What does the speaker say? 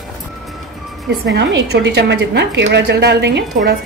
इसमें हम एक छोटी चम्मच जितना केवड़ा जल डाल देंगे, थोड़ा सा।